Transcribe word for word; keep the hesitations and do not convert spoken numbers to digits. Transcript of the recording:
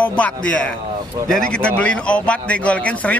Obat dia. Jadi kita beliin obat deh Golken seribu.